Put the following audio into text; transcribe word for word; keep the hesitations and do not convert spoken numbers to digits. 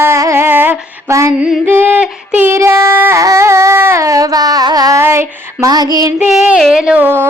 வந்து திறவாய் மகிழ்ந்தேலோ.